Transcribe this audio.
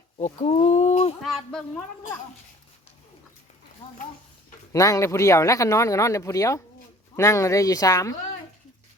โอ้กู สาดเบิ่งหมอลำเรื่อง นั่งในผู้เดียวแล้วก็นอนก็นอนในผู้เดียว นั่งได้อยู่สาม